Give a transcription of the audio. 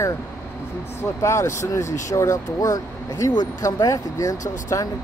He'd slip out as soon as he showed up to work, and he wouldn't come back again until it was time to